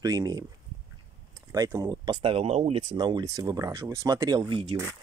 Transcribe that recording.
Что имеем. Поэтому вот поставил на улице, на улице выбраживаю. Смотрел видео.